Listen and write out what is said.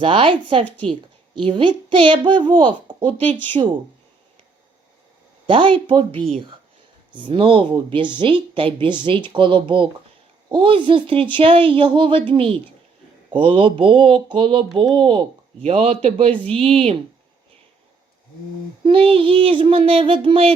Зайця втік, і від тебе, вовк, утечу. Та й побіг. Знову біжить та й біжить колобок. Ось зустрічає його ведмідь. Колобок, колобок, я тебе з'їм. Не їж мене, ведмедику.